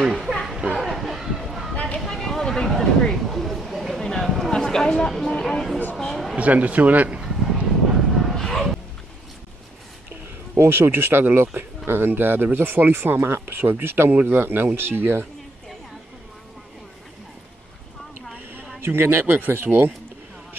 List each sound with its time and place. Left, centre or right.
0.0 s a sound: centre
6.3 s speech: right
7.2 s a sound: centre
8.1 s bow-wow: centre
10.5 s speech: right
18.8 s speech: right